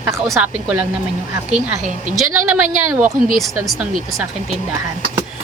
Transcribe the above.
Kakausapin ko lang naman yung aking ahente. Diyan lang naman yan, walking distance lang dito sa aking tindahan.